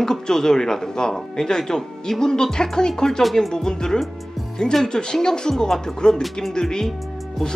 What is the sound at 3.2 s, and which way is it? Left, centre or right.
Music, centre.